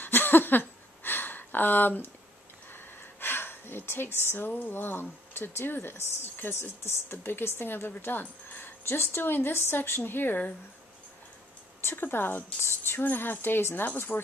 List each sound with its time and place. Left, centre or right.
0.0 s a sound: left
4.5 s speech: left
8.8 s speech: left
11.8 s speech: left
12.6 s a sound: left
13.1 s speech: left